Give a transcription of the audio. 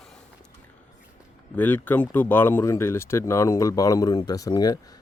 Welcome to Balamurugan real estate. நான் உங்கள் பாலமுருகன் பேசுகிறேங்க.